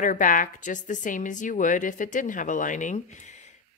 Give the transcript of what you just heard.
Back just the same as you would if it didn't have a lining.